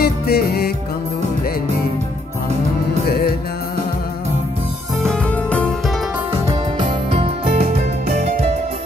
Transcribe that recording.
නෙතේ කඳුලැලි හංගලා.